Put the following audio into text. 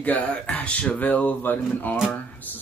Got Chevelle Vitamin R. This is